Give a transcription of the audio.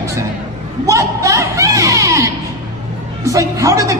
Accent. What the heck? It's like, how did the